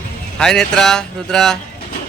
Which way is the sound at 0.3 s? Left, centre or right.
Centre.